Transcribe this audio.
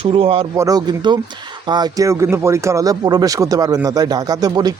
শুরু হওয়ার পরেও কিন্তু কেউ কিন্তু পরীক্ষার হলে প্রবেশ করতে পারবেন না। তাই ঢাকাতে পরীক্ষা।